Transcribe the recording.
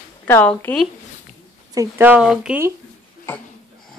Doggy. Say doggy.